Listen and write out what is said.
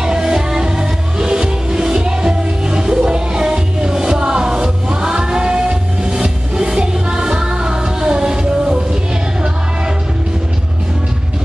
Gotta keep it together even when you fall apart. This ain't my mama's broken heart.